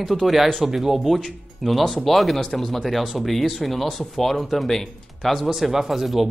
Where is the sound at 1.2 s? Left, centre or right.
Centre.